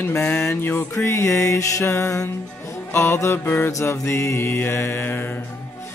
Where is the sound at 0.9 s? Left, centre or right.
Left.